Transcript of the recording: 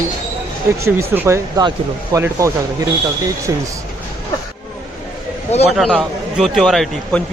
120 रुपये 10 kilo. Quality पाहू शकता, हिरवी काकडी 120. बटाटा ज्योती व्हरायटी 25.